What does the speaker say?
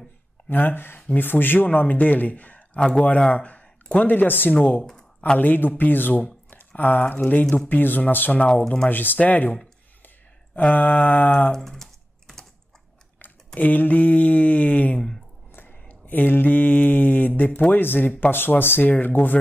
Né? Me fugiu o nome dele. Agora, quando ele assinou a lei do piso, a lei do piso nacional do magistério, ele depois ele passou a ser governador.